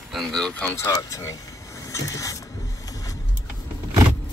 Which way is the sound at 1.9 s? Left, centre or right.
Left.